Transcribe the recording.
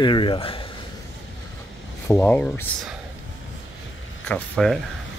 Area, flowers, cafe.